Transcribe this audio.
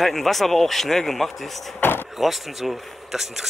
Was aber auch schnell gemacht ist, Rost und so, das interessiert.